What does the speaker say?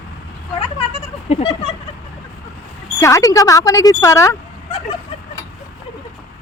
क्या टिंका, मैं आपको नहीं खींच पा रहा।